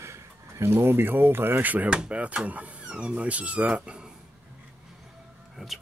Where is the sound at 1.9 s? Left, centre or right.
Right.